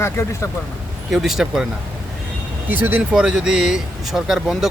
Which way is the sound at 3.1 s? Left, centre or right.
Centre.